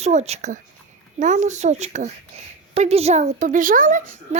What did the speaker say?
Носочках. На носочках. Побіжали, побіжали.